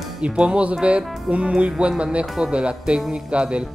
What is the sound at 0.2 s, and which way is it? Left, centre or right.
Speech, right.